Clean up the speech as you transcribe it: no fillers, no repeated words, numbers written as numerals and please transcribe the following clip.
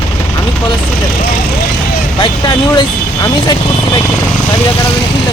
আমি college student, বাইকটা আমি উড়াইছি, আমি সাইড করছি বাইকটা, চাবিটা তারা জানি খুললে।